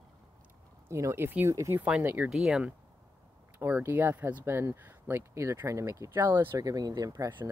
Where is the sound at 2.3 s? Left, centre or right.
Centre.